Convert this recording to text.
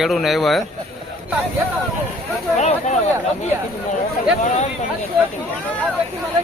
ખેડૂને આવ્યા હે.